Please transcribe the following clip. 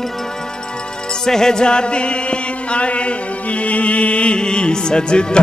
शहजादी आएगी सज।